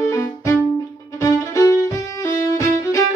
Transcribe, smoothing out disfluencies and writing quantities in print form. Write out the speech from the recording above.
(no speech)